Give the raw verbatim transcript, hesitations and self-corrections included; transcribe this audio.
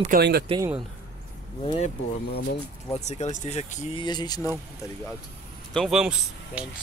Que ela ainda tem, mano? Não é, pô, não, não, pode ser que ela esteja aqui e a gente não, tá ligado? Então vamos. Vamos.